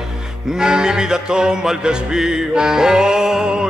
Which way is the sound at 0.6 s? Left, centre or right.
Centre.